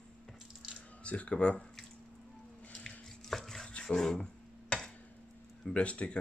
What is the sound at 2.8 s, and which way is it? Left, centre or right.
Chopping, centre.